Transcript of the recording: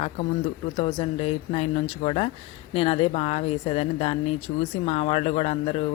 రాకముందు 2008-9 నుంచి కూడా నేను అదే బాగా వేసేదాన్ని. దాన్ని చూసి మా వాళ్ళు కూడా అందరూ.